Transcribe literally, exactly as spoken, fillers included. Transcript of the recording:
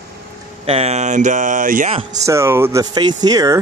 And uh, yeah, so the faith here.